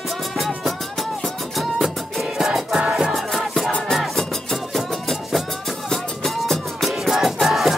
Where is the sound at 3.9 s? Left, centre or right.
Centre.